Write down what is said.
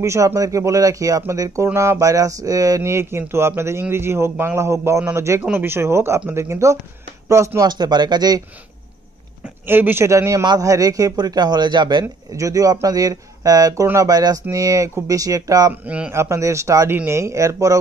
বিষয় আপনাদেরকে বলে রাখি, আপনাদের করোনা ভাইরাস নিয়ে কিন্তু আপনাদের ইংরেজি হোক, বাংলা হোক বা অন্যান্য যে কোনো বিষয় হোক, আপনাদের কিন্তু প্রশ্ন আসতে পারে। কাজেই এই বিষয়টা নিয়ে মাথায় রেখে পরীক্ষা হলে যাবেন। যদিও আপনাদের করোনা ভাইরাস নিয়ে খুব বেশি একটা আপনাদের স্টাডি নেই, এরপরেও।